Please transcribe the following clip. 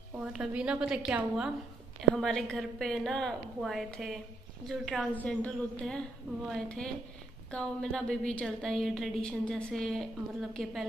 और अभी ना पता क्या हुआ, हमारे घर पे ना वो आए थे जो ट्रांसजेंडर होते हैं, वो आए थे। गाँव में ना अभी भी चलता है ये ट्रेडिशन, जैसे मतलब कि पहले।